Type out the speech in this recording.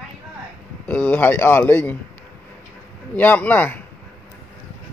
អឺហើយអស់លីងញាប់ណាស់។